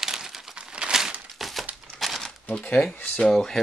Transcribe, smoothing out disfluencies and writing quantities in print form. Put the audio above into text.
Okay, so here